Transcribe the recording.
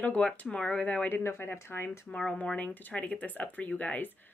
It'll go up tomorrow though. I didn't know if I'd have time tomorrow morning to try to get this up for you guys.